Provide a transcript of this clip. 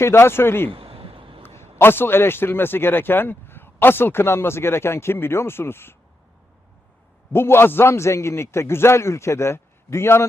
Şey daha söyleyeyim. Asıl eleştirilmesi gereken, asıl kınanması gereken kim biliyor musunuz? Bu muazzam zenginlikte, güzel ülkede, dünyanın